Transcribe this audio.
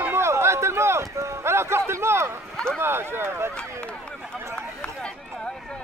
Allez, Telmo. Allez, encore Telmo. Dommage.